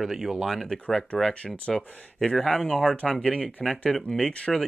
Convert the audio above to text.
That you align it the correct direction. So if you're having a hard time getting it connected, make sure that